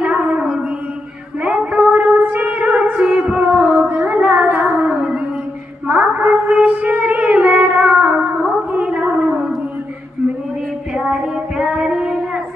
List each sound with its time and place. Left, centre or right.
0.0 s female singing: centre
5.9 s a sound: right
10.9 s child singing: centre